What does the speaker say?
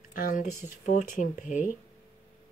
And this is 14p.